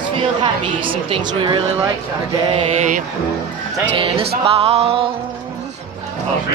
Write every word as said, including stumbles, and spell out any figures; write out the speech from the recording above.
Feel happy, some things we really like today. Tennis balls.